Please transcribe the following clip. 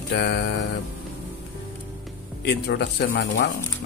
Ada introduction manual.